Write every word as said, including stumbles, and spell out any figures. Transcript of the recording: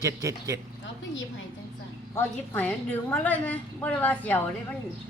เจ็ดเจ็ดเจ็ด เขาคือหยิบให้จังซั่น เขาหยิบให้มันดึงมาเลยไหมบ่ได้ว่าเสี่ยวเลยมัน